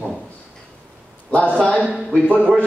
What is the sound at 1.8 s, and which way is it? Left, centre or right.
Speech, centre.